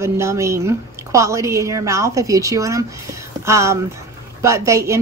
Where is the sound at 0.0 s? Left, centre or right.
Centre.